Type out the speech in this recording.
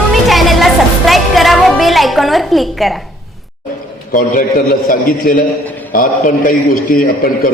तुम्ही चॅनलला सबस्क्राईब करा व बेल आयकॉनवर क्लिक करा. कॉन्ट्रॅक्टरला सांगितलेलं, आज पण काही गोष्टी आपण.